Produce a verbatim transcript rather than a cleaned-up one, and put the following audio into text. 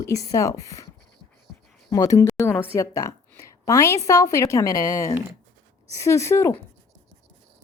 Itself 뭐 등등으로 쓰였다. By itself 이렇게 하면은 스스로.